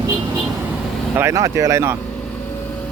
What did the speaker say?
อะไรเนาะเจออะไรเนาะ